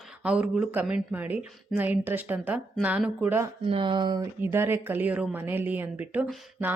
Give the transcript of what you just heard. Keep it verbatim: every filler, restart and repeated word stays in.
ಅವ್ರುಗಳು comment ಮಾಡಿ interest ಅಂತ. ನಾನು ಕೂಡ ಇದ್ದಾರೆ ಕಲಿಯೋರು ಮನೇಲಿ ಅಂದ್ಬಿಟ್ಟು. ನಾನು.